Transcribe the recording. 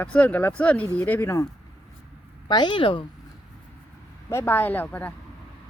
รับเสื้อนกับรับเสื้อนอีดีได้พี่น้อง ไปเลย bye bye แล้วปะนะ